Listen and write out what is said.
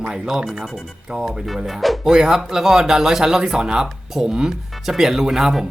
ใหม่อีกรอบนึงนะครับผมก็ไปดูกันเลยฮะโอเคครับแล้วก็ดัน100ชั้นรอบที่2นะครับผมจะเปลี่ยน rune นะครับผม